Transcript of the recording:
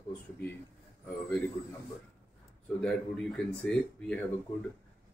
Supposed to be a very good number. So that would you can say we have a good.